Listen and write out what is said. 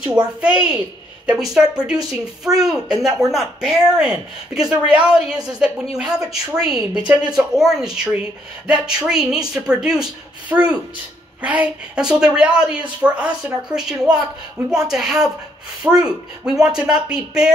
To our faith, that we start producing fruit and that we're not barren. Because the reality is that when you have a tree, pretend it's an orange tree, that tree needs to produce fruit, right? And so the reality is for us in our Christian walk, we want to have fruit. We want to not be barren.